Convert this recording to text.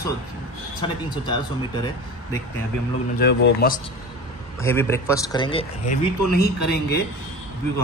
350-400 metre है। देखते हैं अभी हम लोग जो है वो मस्त हेवी ब्रेकफास्ट करेंगे। हेवी तो नहीं करेंगे।